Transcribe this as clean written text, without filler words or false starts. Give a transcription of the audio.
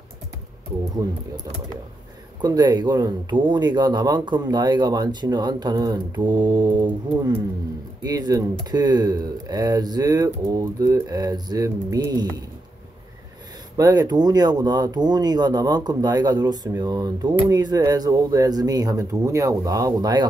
도훈이었단 말이야. 근데 이거는 도훈이가 나만큼 나이가 많지는 않다는 도훈 isn't as old as me. 만약에 도훈이가 나만큼 나이가 들었으면 도훈 is as old as me 하면 도훈이하고 나하고 나이가